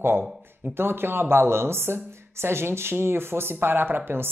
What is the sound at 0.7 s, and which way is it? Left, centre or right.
Speech, right.